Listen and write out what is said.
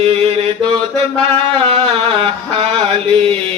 দুধ মা হালি।